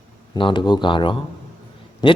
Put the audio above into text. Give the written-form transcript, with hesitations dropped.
နောက်တစ်ပုဒ်ကတော့